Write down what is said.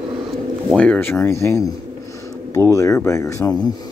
wires or anything and blow the airbag or something.